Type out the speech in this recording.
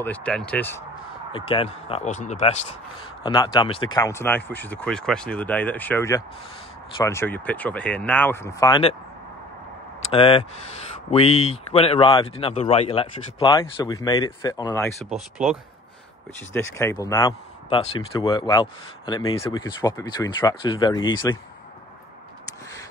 This dent is. Again, that wasn't the best. And that damaged the counter knife, which is the quiz question the other day that I showed you. I'll try and show you a picture of it here now if I can find it. When it arrived, it didn't have the right electric supply, so we've made it fit on an isobus plug, which is this cable now. That seems to work well, and it means that we can swap it between tractors very easily.